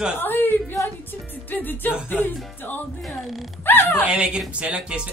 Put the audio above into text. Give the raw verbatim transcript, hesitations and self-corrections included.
Ay bir an içim titredi, çok değil aldı yani. Bu eve girip bir şeyler keşfe.